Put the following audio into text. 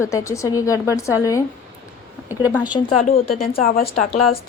त्याची सगळी गडबड चालू आहे. इकडे भाषण चालू होतं, त्यांचा आवाज टाकला असता.